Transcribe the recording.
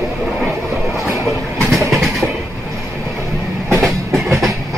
(no speech)